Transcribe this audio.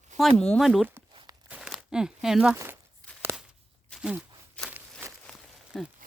ฮอยหมูมาดุด เห็นบ่